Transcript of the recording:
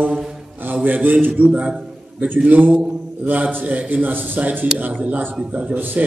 We are going to do that, but you know that in our society, as the last speaker just said,